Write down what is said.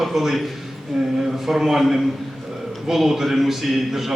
Коли формальним володарем усієї держави.